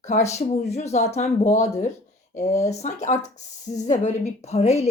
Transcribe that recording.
Karşı burcu zaten boğadır. Sanki artık sizde böyle bir parayla